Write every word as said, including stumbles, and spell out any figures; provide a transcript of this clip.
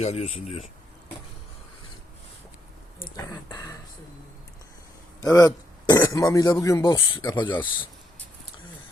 Geliyorsun diyor. Evet. Mami ile bugün boks yapacağız.